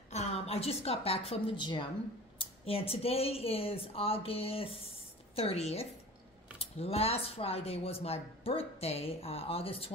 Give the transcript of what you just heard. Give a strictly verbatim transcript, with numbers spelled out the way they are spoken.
Um, I just got back from the gym, and today is August thirtieth. Last Friday was my birthday, uh, August